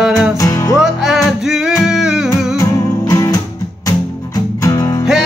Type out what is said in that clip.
That's what I do.